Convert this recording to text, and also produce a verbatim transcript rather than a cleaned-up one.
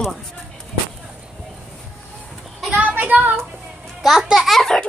I got my doll. Got the other.